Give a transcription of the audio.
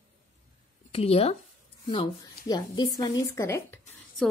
Clear? Now, yeah, this one is correct. So